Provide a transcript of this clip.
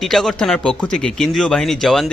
টিটাগড় থানার পক্ষ থেকে কেন্দ্রীয় বাহিনীর জওয়ানদের।